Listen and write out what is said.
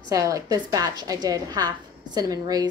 So like this batch, I did half cinnamon raisin.